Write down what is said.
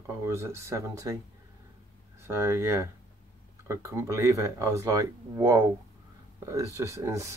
I was at 70. So yeah, I couldn't believe it. I was like, whoa, that is just insane.